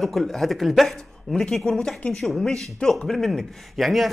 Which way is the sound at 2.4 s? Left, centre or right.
Centre.